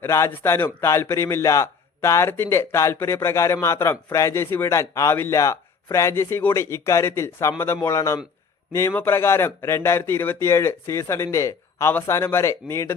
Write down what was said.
രാജസ്ഥാനും താല്പര്യമില്ല. താരത്തിന്റെ താല്പര്യപ്രകാരം മാത്രം ഫ്രാഞ്ചൈസി വിടാൻ ആവില്ല. ഫ്രാഞ്ചൈസി കൂടി ഇക്കാര്യത്തിൽ സമ്മതം മൂളണം. നിയമപ്രകാരം 2027 സീസണിന്റെ അവസാനം വരെ നീണ്ടു.